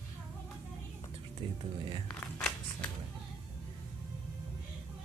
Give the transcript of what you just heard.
Seperti itu ya.